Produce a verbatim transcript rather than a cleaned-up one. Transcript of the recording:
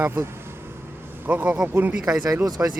ฝึก ขอขอขอบคุณพี่ไก่สายลวดซอย